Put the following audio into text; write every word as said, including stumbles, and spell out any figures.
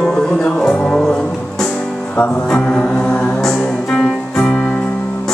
Noon pa man.